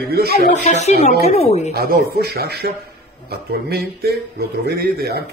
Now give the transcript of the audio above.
Guido Sciascia, Sciascino anche lui. Adolfo Sciascia, attualmente lo troverete anche